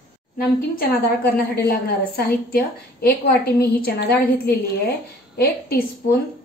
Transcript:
नमकीन चना डाळ करण्यासाठी लागणारं साहित्य: 1 वाटी मी ही चना डाळ घेतलेली आहे, 1 टीस्पून.